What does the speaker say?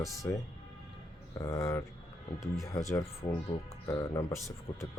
আছে। আর 2000 ফোন বুক number save করতে।